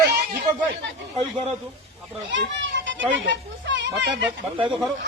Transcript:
દીપકભાઈ, કયું ઘર હતું આપણે? કયું ઘર? બતાય તો ખરો.